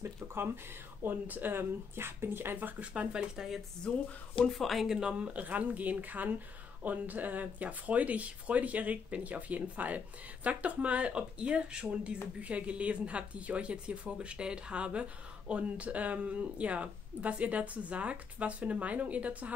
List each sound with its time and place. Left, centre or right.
0.0 s a sound: right
1.0 s speech: right
2.9 s speech: centre
3.3 s speech: centre
3.9 s speech: centre
5.2 s speech: right